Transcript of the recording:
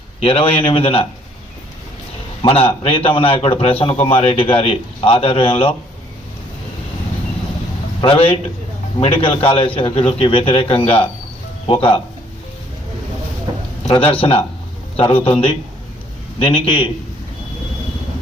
28న మన ప్రియతమ నాయకుడు ప్రసన్న కుమార్ రెడ్డి గారి ఆధ్వర్యంలో ప్రైవేట్ మెడికల్ కాలేజీలకి వ్యతిరేకంగా ఒక ప్రదర్శన జరుగుతుంది. దీనికి.